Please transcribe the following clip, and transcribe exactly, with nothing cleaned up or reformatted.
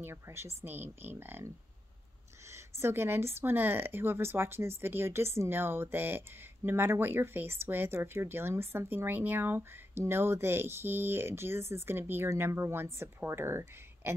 Your precious name, amen. So again, I just wanna, whoever's watching this video, just know that no matter what you're faced with, or if you're dealing with something right now, know that he, Jesus is gonna be your number one supporter, and